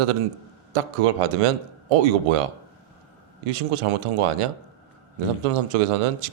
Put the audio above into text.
들은 딱 그걸 받으면 어, 이거 뭐야? 이거 신고 잘못한 거 아니야? 근데 3.3 쪽에서는.